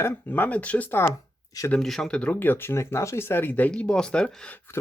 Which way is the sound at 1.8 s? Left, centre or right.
Centre.